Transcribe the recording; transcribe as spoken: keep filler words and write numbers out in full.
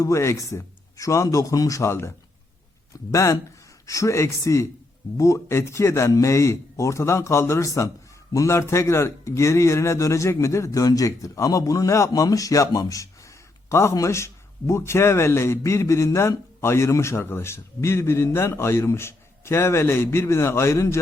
Bu eksi. Şu an dokunmuş halde. Ben şu eksiği, bu etki eden M'yi ortadan kaldırırsam bunlar tekrar geri yerine dönecek midir? Dönecektir. Ama bunu ne yapmamış? Yapmamış. Kalkmış bu K ve L'yi birbirinden ayırmış arkadaşlar. Birbirinden ayırmış. K ve L'yi birbirinden ayırınca